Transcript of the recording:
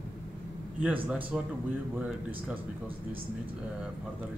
Yes, that's what we were discussed, because this needs further.